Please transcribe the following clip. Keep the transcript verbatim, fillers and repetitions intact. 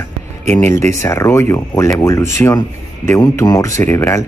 En el desarrollo o la evolución de un tumor cerebral.